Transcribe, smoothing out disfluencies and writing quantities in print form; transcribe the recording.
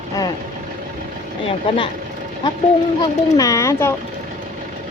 อะหยังก่อน่ะ ผักบุ้ง ผักบุ้งนาเจ้า